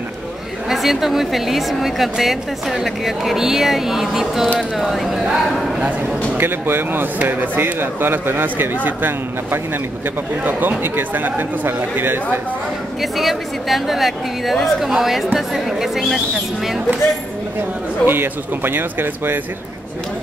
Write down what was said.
Me siento muy feliz y muy contenta, eso era lo que yo quería y di todo lo de mí. ¿Qué le podemos decir a todas las personas que visitan la página mijutiapa.com y que están atentos a la actividad de ustedes? Que sigan visitando las actividades como estas, enriquecen nuestras mentes. ¿Y a sus compañeros qué les puede decir?